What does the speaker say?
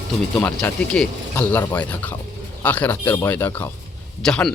তুমি তোমার জাতিকে আল্লাহর ভয় দেখাও, আখেরাতের ভয় দেখাও, জাহান।